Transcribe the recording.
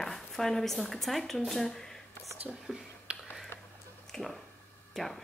Ja, vorhin habe ich es noch gezeigt und genau. Ja.